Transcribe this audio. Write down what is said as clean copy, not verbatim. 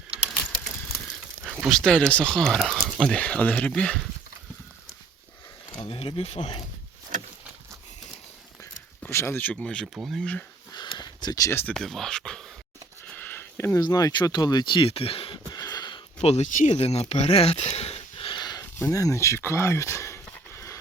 Пустеля Сахара. Оде, але гриби. Але гриби файні. Кошеличок майже повний вже. Це чистити важко. Я не знаю, що то летіти. Полетіли наперед. Мене не чекають.